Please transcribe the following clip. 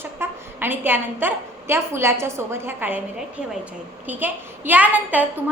शकता आणि त्यानंतर त्या फुलाच्या सोबत ह्या काळ्या मिऱ्या ठेवायच्या आहेत. ठीक आहे. यानंतर तुम्हाला